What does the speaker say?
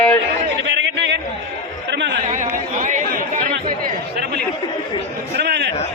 इथे बॅरिगेट नाही का? सर मागा, सर माग, सर पलीकडे, सर मागा.